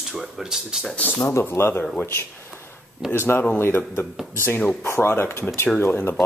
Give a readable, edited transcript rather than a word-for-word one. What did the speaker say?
To it, but it's that smell of leather, which is not only the Zaino product material in the